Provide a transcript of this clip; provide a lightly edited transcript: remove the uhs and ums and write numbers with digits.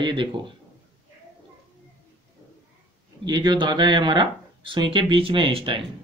ये देखो, ये जो धागा है हमारा सुई के बीच में है इस टाइम।